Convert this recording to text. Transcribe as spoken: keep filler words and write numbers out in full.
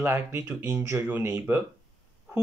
Likely to injure your neighbor.